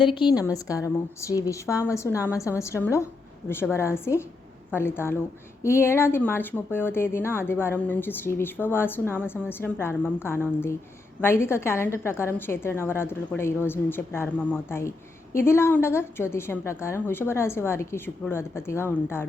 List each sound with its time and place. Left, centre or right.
0.0 s a woman's voice: left